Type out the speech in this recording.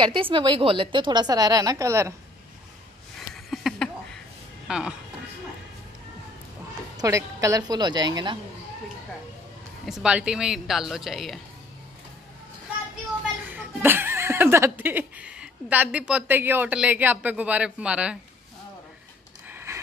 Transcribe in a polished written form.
करती इसमें वही घोल लेते हो, थोड़ा सा रह रहा है ना कलर। हाँ, थोड़े कलरफुल हो जाएंगे ना। इस बाल्टी में ही डाल लो चाहिए। दादी पोते की ओट लेके आप पे गुब्बारे मारा है।